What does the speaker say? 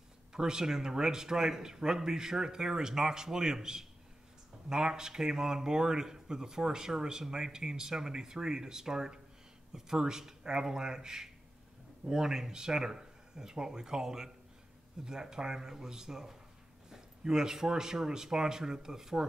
Person in the red striped rugby shirt there is Knox Williams. Knox came on board with the Forest Service in 1973 to start the first avalanche warning center, is what we called it. At that time it was the U.S. Forest Service sponsored it, the Forest